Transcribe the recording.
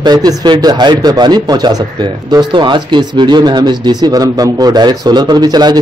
35 feet height पे पानी पहुंचा सकते हैं। दोस्तों, आज की इस वीडियो में हम इस डीसी वर्म पंप को डायरेक्ट सोलर पर भी चला के